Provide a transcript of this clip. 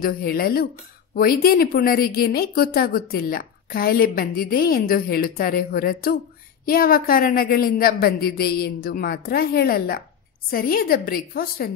ಹೇಳಲು ವೈದ್ಯ ನಿಪುಣರಿಗೇನೆ ಗೊತ್ತಾಗುತ್ತಿಲ್ಲ. ಕಾಯಿಲೆ ಬಂದಿದೆ ಎಂದು ಹೇಳುತ್ತಾರೆ ಹೊರತು ಯಾವ ಕಾರಣಗಳಿಂದ ಬಂದಿದೆ ಎಂದು ಮಾತ್ರ ಹೇಳಲ್ಲ. ಸರಿಯಾದ ಬ್ರೇಕ್ಫಾಸ್ಟ್.